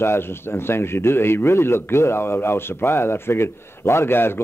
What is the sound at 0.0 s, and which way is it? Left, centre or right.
Speech, left.